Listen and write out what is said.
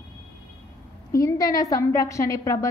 ಇಂಧನ ಸಂರಕ್ಷಣೆ.